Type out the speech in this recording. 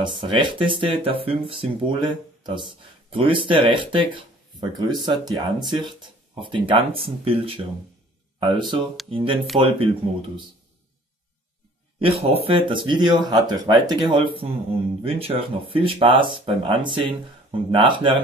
Das rechteste der fünf Symbole, das größte Rechteck, vergrößert die Ansicht auf den ganzen Bildschirm, also in den Vollbildmodus. Ich hoffe, das Video hat euch weitergeholfen und wünsche euch noch viel Spaß beim Ansehen und Nachlernen.